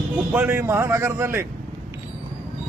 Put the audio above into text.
Hubballi ಮಹಾನಗರದಲ್ಲಿ.